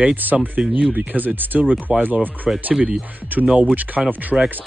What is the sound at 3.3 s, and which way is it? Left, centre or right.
Speech, right.